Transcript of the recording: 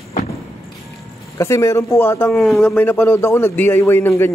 Kasi meron po atang may napanood ako nag-DIY ng ganyan.